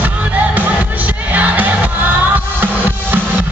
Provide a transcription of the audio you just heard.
Voulez-vous coucher avec moi?